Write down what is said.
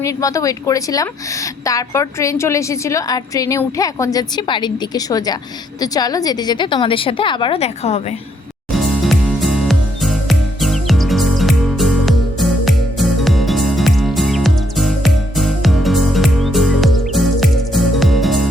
Minute মতো wait করেছিলাম, তারপর ট্রেন চলে এসেছিলো। আর ট্রেনে উঠে এখন যাচ্ছি বাড়ির দিকে সোজা। তো চলো যেতে যেতে তোমাদের সাথে আবারও দেখা হবে।